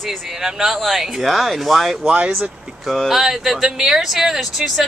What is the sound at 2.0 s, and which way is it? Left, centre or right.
Speech, right.